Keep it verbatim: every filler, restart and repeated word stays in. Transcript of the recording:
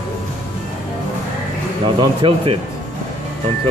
No, don't tilt it. Don't tilt.